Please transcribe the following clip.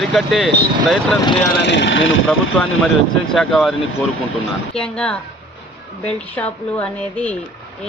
అరికట్టే ప్రయత్నం చేయాలని నేను ప్రభుత్వాన్ని మరియు ఎక్సైజ్ శాఖ వారిని కోరుకుంటున్నాను. ముఖ్యంగా బెల్ట్ షాపులు అనేది.